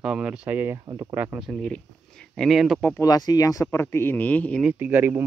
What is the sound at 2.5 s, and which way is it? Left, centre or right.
Speech, centre.